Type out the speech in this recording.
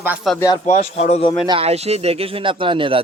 বাচ্চা দেওয়ার পর সরজমিনে আইসে দেখে শুনে আপনারা নিয়ে।